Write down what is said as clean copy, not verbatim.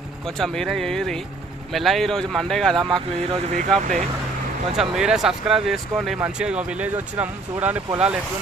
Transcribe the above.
కొంచెం మీరే చేయరి. మెల్ల ఈరోజు మండే కదా, మాకు ఈరోజు week off day. కొంచెం మీరే సబ్స్క్రైబ్ చేసుకోండి మంచిగా. ఇగో విలేజ్ వచ్చినాం చూడండి పొలాలు ఎట్లున్నాయి.